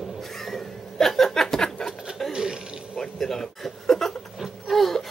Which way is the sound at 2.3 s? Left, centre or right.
Centre.